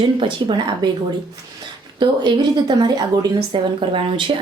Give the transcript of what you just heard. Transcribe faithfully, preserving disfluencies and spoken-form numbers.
પછી પણ આ બે ગોળી. તો એવી રીતે તમારે આ ગોળીનું સેવન કરવાનું છે.